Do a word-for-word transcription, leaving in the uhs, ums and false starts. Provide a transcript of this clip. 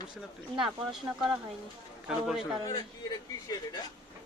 করছেন আপনি? না, পড়াশোনা করা হয়নি অভাবের কেন পড়াশোনা? কারণে।